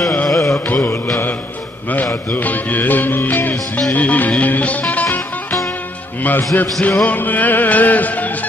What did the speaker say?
Απ' όλα να το γεμίσεις. Μαζέψε όλες τις